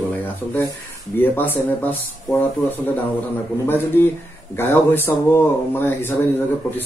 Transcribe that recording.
লাগে। আচলতে BA pass, MA পাছ কৰাটো আচলতে ডাঙৰ কথা নহয়। কোনোবাই যদি গায়ক হিচাপে নিজকে প্ৰতিষ্ঠা।